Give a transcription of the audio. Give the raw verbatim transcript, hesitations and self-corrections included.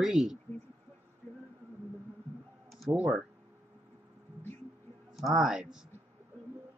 Three, four, five.